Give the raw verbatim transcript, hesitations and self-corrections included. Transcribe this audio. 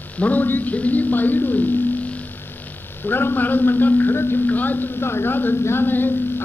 म्हणून ठेविली पायी डोई. तुकाराम महाराज म्हणतात, खरंच काय तुमचं अगाध ज्ञान आहे.